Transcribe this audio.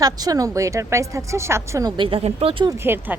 790, এটার প্রাইস থাকছে 790। দেখেন প্রচুর ঘের থাকে।